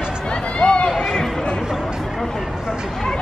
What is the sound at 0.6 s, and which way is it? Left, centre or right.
Run, left.